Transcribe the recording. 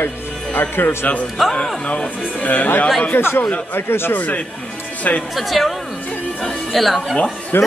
A curse word. No. I can show you. I can show you. Satan. Satan. Så djævlen? Eller? What?